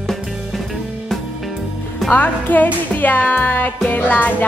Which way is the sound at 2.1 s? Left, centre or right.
Left.